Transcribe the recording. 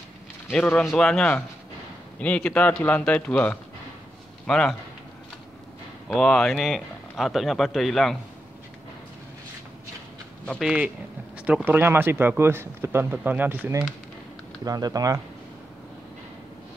Ini reruntuhannya. Ini kita di lantai 2. Mana? Wah, ini atapnya pada hilang. Tapi strukturnya masih bagus, beton-betonnya di sini di lantai tengah.